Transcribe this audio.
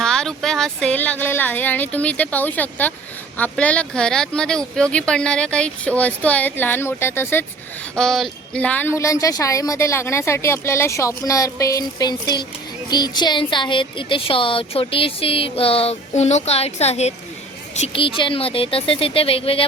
10 रुपये हा सेल लागलेला आहे आणि तुम्ही इथे पाहू शकता, आपल्याला घरातमध्ये उपयोगी पडणाऱ्या काही वस्तू आहेत लहान मोठ्या. तसेच लहान मुलांच्या शाळेमध्ये लागण्यासाठी आपल्याला sharpener, pen, pencil, keychains आहेत. इथे छोटीशी उनो कार्ड्स आहेत किचनमध्ये. तसेच इथे वेगवेगळ्या.